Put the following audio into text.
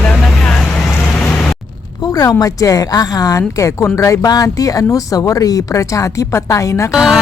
แล้วนะคะ พวกเรามาแจกอาหารแก่คนไร้บ้านที่อนุสาวรีย์ประชาธิปไตยนะคะ